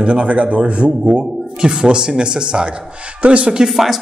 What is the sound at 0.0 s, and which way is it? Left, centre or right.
A man's voice, right.